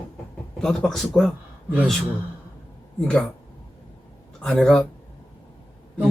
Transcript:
나도 박 쓸 거야. 이런 식으로. 그러니까 아내가.